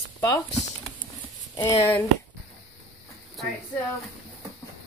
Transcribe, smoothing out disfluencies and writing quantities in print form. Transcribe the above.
Box, and alright, so.